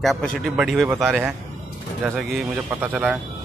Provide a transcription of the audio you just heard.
Capacity बढ़ी हुई बता रहे हैं, जैसे कि मुझे पता चला है।